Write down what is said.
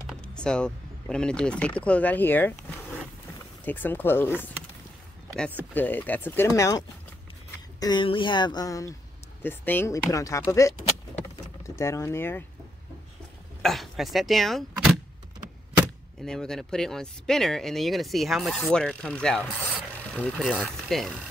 So what I'm going to do is take the clothes out of here. Take some clothes. That's good. That's a good amount. And then we have this thing we put on top of it. Put that on there. Press that down. And then we're going to put it on spinner, and then you're going to see how much water comes out when we put it on spin.